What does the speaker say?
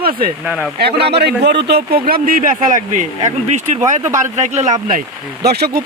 আছে? না না, এখন আমার এই গরু তো প্রোগ্রাম দিয়ে বেচা লাগবে, এখন বৃষ্টির ভয়ে তো বাড়িতে রাখলে লাভ নাই। দর্শক।